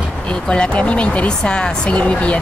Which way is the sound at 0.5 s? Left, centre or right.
Centre.